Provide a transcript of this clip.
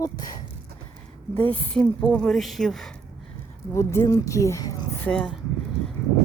От десь сім поверхів будинки це.